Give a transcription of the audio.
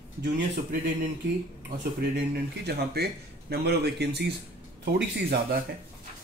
Junior superintendent की और superintendent की, जहां पे number of vacancies थोड़ी सी ज़्यादा है।